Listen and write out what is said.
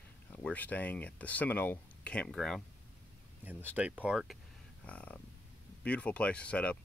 We're staying at the Seminole Campground in the state park. Beautiful place to set up.